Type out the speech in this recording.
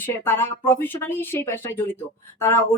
তারা প্রফেশনালি সেই পেশায় জড়িত। তারা।